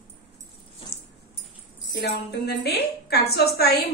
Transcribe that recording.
ఇలా ఉంటుందండి. కట్స్ వస్తాయి.